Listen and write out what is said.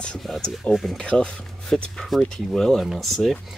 It's an open cuff. Fits pretty well, I must say.